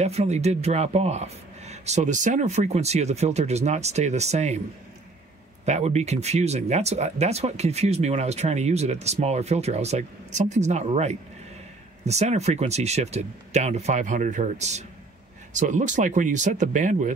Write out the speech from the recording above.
Definitely did drop off. So the center frequency of the filter does not stay the same. That would be confusing. That's what confused me when I was trying to use it at the smaller filter. I was like, something's not right. The center frequency shifted down to 500 hertz. So it looks like when you set the bandwidth,